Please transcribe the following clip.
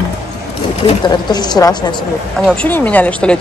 И принтер, это тоже вчерашнее все. Они вообще не меняли, что ли,